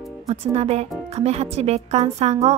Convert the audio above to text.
もつ鍋亀八別館さんを。